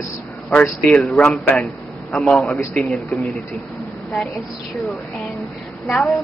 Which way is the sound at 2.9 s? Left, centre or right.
Centre.